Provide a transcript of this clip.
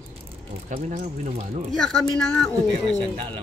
Oh, kami na nga binumano. Yeah, kami na nga, oo.